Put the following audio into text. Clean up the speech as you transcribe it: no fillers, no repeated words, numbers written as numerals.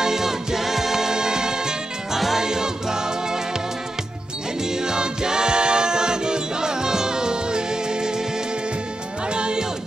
Yóò jẹ́, ara yóò gbà ọ́. Ènìyàn jẹ́ gbọ́nìgbà lóye. Ara yóò.